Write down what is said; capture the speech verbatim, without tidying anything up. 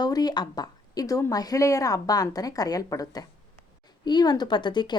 ಗೌರಿ ಹಬ್ಬ ಇದು ಮಹಿಳೆಯರ ಹಬ್ಬ ಅಂತಲೇ ಕರೆಯಲ್ಪಡುತ್ತೆ. ಈ ಒಂದು ಪದ್ಧತಿ.